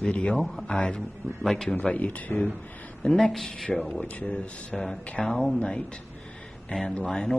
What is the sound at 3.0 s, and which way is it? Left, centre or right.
Speech, centre.